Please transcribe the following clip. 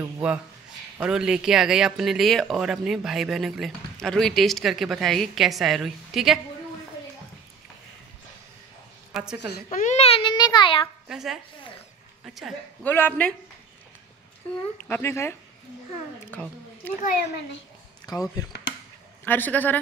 वाह, और वो लेके आ गई अपने लिए और अपने भाई बहनों के लिए। और रूही टेस्ट करके बताएगी कैसा है रूही, ठीक है? हाथ से कर ले। मम्मी मैंने नहीं खाया। कैसा है? अच्छा है। गोलू आपने? आपने खाया? हाँ। खाओ। नहीं खाया मैंने। खाओ फिर। आरुषि का सारा।